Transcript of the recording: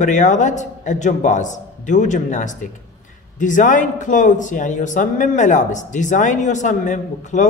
برياضة الجمباز، do gymnastic. Design clothes يعني يصمم ملابس، design يصمم و.